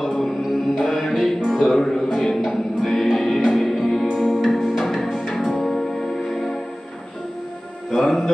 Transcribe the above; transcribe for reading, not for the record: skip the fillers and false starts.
உன்னடி தொழுகின்றேன்.